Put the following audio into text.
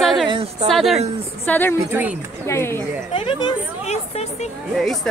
Southern, southern between. Yeah. Maybe this is East Sea. Yeah, East.